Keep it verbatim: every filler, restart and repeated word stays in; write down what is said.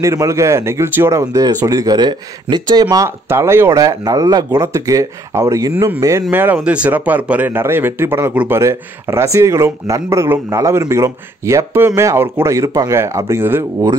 கண்ணீர் மல்க நெகிழ்ச்சியோட வந்து சொல்லியிருக்காரு. நிச்சயமா தலையோட நல்ல குணத்துக்கு அவர் இன்னும் மேன்மேல வந்து சிறப்பாக இருப்பார், நிறைய வெற்றி படங்கள் கொடுப்பாரு. ரசிகர்களும் நண்பர்களும் நல விரும்பிகளும் எப்பவுமே அவர் கூட இருப்பாங்க அப்படிங்கிறது ஒரு.